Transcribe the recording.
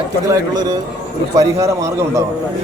പ്രാക്ടിക്കലായിട്ടുള്ളൊരു പരിഹാര മാർഗം ഉണ്ടാവണം.